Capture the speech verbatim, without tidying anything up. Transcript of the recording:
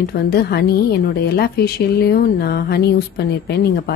வந்து ஹனி. என்னோட எல்லா ஃபேஷியல்லையும் நான் ஹனி யூஸ் பண்ணியிருப்பேன். நீங்கள்.